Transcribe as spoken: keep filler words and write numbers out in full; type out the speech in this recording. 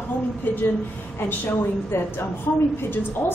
Homing pigeon and showing that um, homing pigeons also